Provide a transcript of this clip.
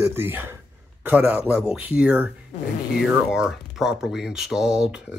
That the cutout level here and here are properly installed.